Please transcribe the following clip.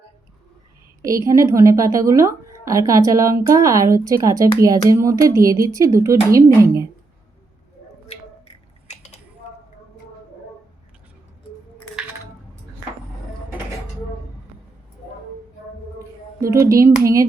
এইখানে ধনে পাতাগুলো আর কাঁচা লঙ্কা আর হচ্ছে কাঁচা পেঁয়াজের মধ্যে দিয়ে দিচ্ছি দুটো ডিম ভেঙে। দুটো ডিম ভেঙে।